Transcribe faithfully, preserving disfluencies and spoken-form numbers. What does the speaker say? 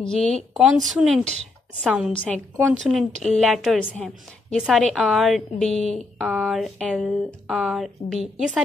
ये consonant sounds हैं, consonant letters हैं। ये सारे R D R L R B, ये सारे।